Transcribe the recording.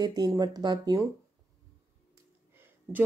3 मरतबा पीऊँ। जो।